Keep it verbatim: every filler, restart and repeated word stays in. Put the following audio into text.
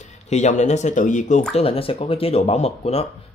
Thì dòng này nó sẽ tự diệt luôn, tức là nó sẽ có cái chế độ bảo mật của nó.